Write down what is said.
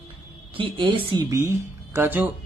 कि ACB का जो